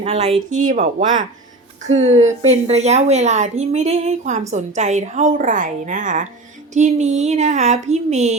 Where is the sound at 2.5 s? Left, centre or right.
Right.